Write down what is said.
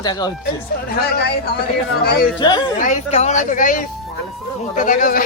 দেখা হচ্ছে। গাইস, কেমন আছো গাইস? মুখটা দেখাও।